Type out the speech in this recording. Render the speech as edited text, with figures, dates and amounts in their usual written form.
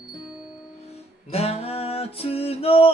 夏の。